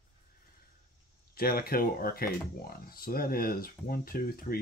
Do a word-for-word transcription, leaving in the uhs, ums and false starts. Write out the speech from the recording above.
Jaleco Arcade one. So that is one, two, three,